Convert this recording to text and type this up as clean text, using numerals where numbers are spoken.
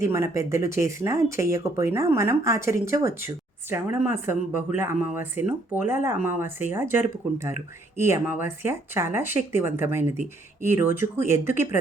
ఇది మన పెద్దలు చేసినా చెయ్యకపోయినా మనం ఆచరించవచ్చు. శ్రావణ మాసం బహుళ అమావాస్యను పోలాల అమావాస్యగా జరుపుకుంటారు. ఈ అమావాస్య చాలా శక్తివంతమైనది. ఈ రోజుకు ఎద్దుకి.